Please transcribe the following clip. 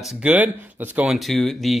That's good. Let's go into the